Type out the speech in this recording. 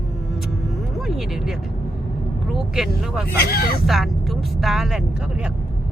โอ้ยนี่เรียก ครูเกนหรือว่าฝั่งทุ่งซานทุ่งสตาร์แลนด์เขาเรียก